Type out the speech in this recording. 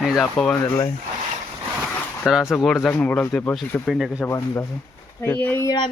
नाही जापा बांधलेला आहे. तर असं गोड जागणं बुडाल ते पाहू शकतो, पेंड्या कशा बांधतात असं.